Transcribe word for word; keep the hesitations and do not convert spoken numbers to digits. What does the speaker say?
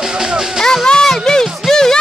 L A meets New York.